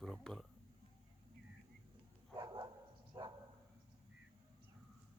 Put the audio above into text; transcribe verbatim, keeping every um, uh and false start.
Proper.